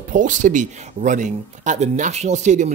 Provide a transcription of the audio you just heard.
Supposed to be running at the National Stadium.